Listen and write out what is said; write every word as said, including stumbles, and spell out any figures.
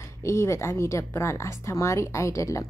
ይሄ በጣም ይደብራል፣ አስተማሪ አይደለም።